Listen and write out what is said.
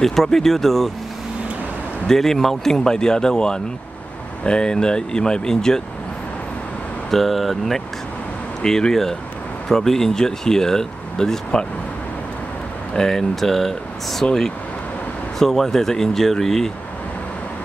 It's probably due to daily mounting by the other one, and it might have injured the neck area, probably injured here, this part. And so once there's an injury,